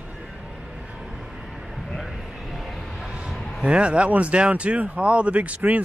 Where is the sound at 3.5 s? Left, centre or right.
Right.